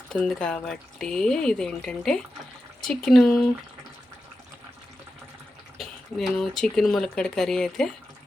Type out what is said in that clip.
వస్తుంది కాబట్టి ఇదేంటంటే చికెను. నేను చికెన్ ములక్కడ కర్రీ అయితే.